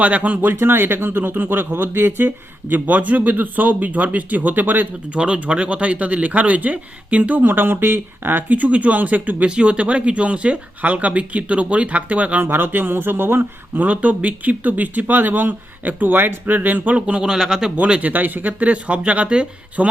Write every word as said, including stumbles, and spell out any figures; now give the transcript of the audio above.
এখন বলছে না, এটা কিন্তু নতুন করে খবর দিয়েছে যে বজ্র বিদ্যুৎ সহ ঝড় বৃষ্টি হতে পারে, ঝড় ঝড়ের কথা ইত্যাদি লেখা রয়েছে, কিন্তু মোটামুটি কিছু কিছু অংশে একটু বেশি হতে পারে, কিছু অংশে হালকা বিক্ষিপ্তর উপরেই থাকতে পারে। কারণ ভারতীয় মৌসম ভবন মূলত বিক্ষিপ্ত বৃষ্টিপাত এবং একটু wide spread rainfall কোনো কোনো এলাকাতে বলেছে, তাই সেক্ষেত্রে সব জায়গাতে সমান।